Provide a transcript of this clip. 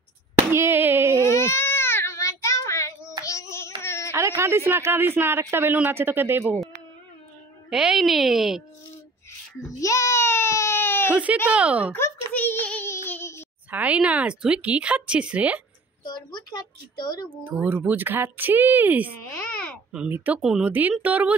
ইয়ে, আরে কাঁদিস না, কাঁদিস না, আরেকটা বেলুন আছে, তোকে দেবো। এই নে। খুশি তো? খুব খুশি। সাইনাস, তুই কি খাচ্ছিস রে? তরমুজ খাচ্ছি, তরমুজ। তরমুজ খাচ্ছিস? হ্যাঁ। আমি তো কোনোদিন তরমুজ।